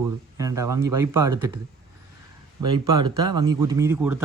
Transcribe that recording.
போகுது. ஏன்டா வங்கி வைப்பாக எடுத்துட்டுது. வைப்பாக எடுத்தால் வங்கி கூட்டி மீதி கொடுத்தா.